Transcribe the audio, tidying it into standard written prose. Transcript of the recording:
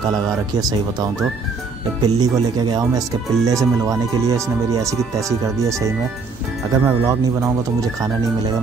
लगा रखी है। सही बताऊँ तो ये पिल्ली को लेके गया हूँ मैं इसके पिल्ले से मिलवाने के लिए, इसने मेरी ऐसी की तैसी कर दी है सही में। अगर मैं व्लॉग नहीं बनाऊँगा तो मुझे खाना नहीं मिलेगा।